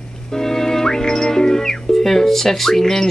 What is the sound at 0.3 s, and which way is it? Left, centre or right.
Music, centre.